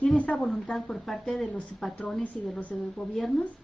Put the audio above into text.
Tiene esa voluntad por parte de los patrones y de los gobiernos.